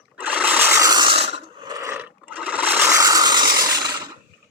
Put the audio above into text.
(no speech)